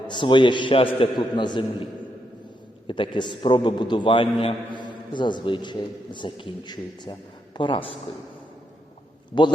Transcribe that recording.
Своє щастя тут на землі. І такі спроби будування зазвичай закінчуються поразкою. Бо